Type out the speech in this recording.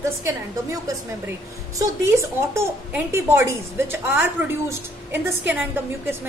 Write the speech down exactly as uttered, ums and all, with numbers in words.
The skin and the mucous membrane. So these auto antibodies which are produced in the skin and the mucous membrane.